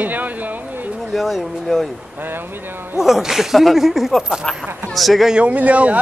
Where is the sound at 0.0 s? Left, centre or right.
Right.